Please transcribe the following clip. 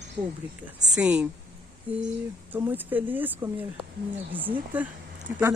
Pública. Sim. E estou muito feliz com a minha visita.